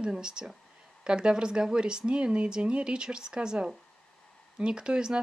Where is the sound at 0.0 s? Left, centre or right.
Right.